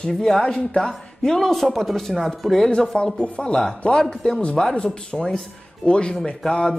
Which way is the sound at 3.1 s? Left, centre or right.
Left.